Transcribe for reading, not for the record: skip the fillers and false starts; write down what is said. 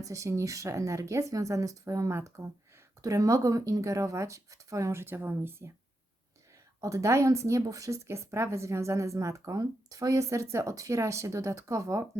Się niższe energie związane z Twoją matką, które mogą ingerować w Twoją życiową misję. Oddając niebu wszystkie sprawy związane z matką, Twoje serce otwiera się dodatkowo.